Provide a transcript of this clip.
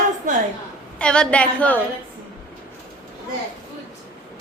এবার দেখো।